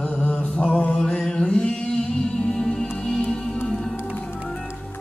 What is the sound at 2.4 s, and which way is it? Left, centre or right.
Music, left.